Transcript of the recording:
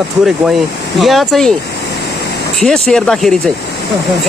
थोरै गएँ। यहाँ चाहिँ फेस हेर्दाखेरि चाहिँ।